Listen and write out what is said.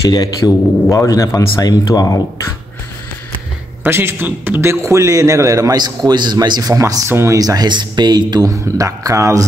Tirei aqui o áudio, né, para não sair muito alto. Pra gente poder colher, né, galera, mais coisas, mais informações a respeito da casa.